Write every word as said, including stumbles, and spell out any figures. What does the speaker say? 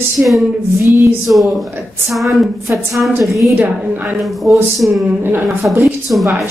Bisschen wie so Zahn, verzahnte Räder in einem großen, in einer Fabrik zum Beispiel.